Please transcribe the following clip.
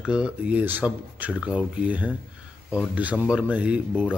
ये सब छिड़काव किए हैं और दिसंबर में ही बोर।